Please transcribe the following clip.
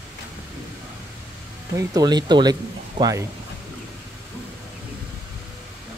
เฮ้ยตัวนี้ตัวเล็กกว่าอีก